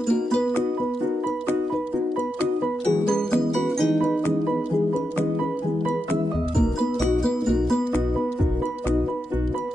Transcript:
(no speech)